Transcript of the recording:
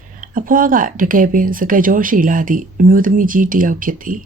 အဖွားကတကယ်ပင်စကားကြောရှည်လာသည့်အမျိုးသမီးကြီးတစ်ယောက်ဖြစ်သည်။